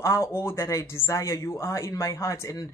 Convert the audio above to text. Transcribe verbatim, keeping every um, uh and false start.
Are all that I desire. You are in my heart and.